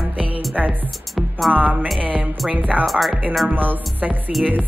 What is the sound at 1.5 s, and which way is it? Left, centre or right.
Speech, right.